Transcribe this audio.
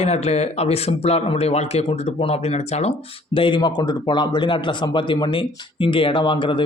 வெளிநாட்டில் அப்படி சிம்பிளாக நம்முடைய வாழ்க்கையை கொண்டுட்டு போகணும் அப்படின்னு நினச்சாலும் தைரியமாக கொண்டுட்டு போகலாம். வெளிநாட்டில் சம்பாத்தியம் பண்ணி இங்கே இடம் வாங்குறது,